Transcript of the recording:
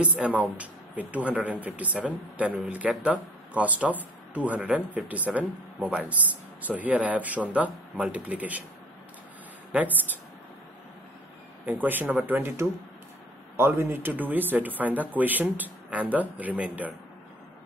This amount with 257, then we will get the cost of 257 mobiles. So here I have shown the multiplication. Next, in question number 22, all we need to do is we have to find the quotient and the remainder.